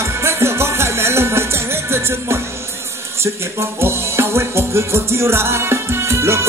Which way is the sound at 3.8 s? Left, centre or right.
Right.